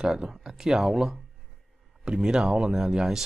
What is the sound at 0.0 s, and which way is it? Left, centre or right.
Speech, centre.